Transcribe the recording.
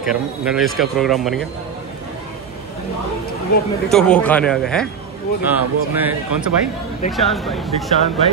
कह रहा हूँ नरेश का प्रोग्राम बन गया तो वो खाने आ गए हैं। हाँ वो अपने कौन से भाई, दीक्षांत भाई। दीक्षांत भाई।